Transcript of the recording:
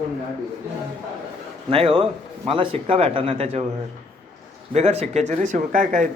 नाही हो, मला शिक्का भेटा ना त्याच्यावर. बिगर शिक्क्याची रिसिप्ट काय काय?